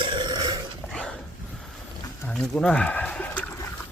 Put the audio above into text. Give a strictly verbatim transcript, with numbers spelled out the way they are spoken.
아니구나.